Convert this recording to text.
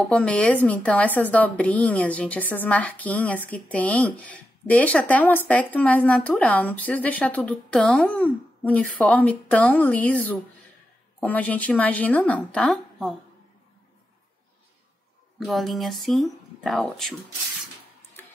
Roupa mesmo, então essas dobrinhas, gente, essas marquinhas que tem, deixa até um aspecto mais natural, não precisa deixar tudo tão uniforme, tão liso como a gente imagina não, tá? Ó. Golinha assim, tá ótimo.